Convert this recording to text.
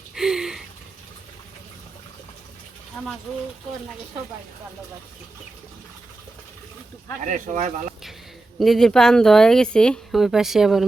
আমাকে সবাই ভালোবাসে। আরে সবাই ভালো। দিদির পান ধোয়া গেছে, ওই পাশে আবার।